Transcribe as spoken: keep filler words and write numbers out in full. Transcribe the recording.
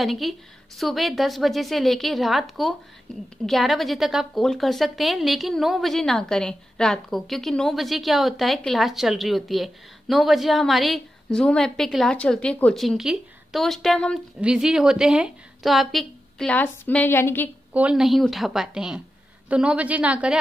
यानी कि सुबह दस बजे से लेके रात को ग्यारह बजे तक आप कॉल कर सकते हैं, लेकिन नौ बजे ना करें रात को, क्योंकि नौ बजे क्या होता है, क्लास चल रही होती है। नौ बजे हमारी जूम ऐप पे क्लास चलती है कोचिंग की, तो उस टाइम हम बिजी होते हैं, तो आपकी क्लास में यानी कि कॉल नहीं उठा पाते हैं, तो नौ बजे ना करें।